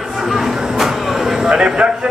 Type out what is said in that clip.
Any objection?